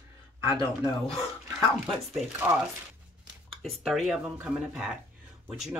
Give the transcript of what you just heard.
I don't know how much they cost. It's 30 of them come in a pack, which you know.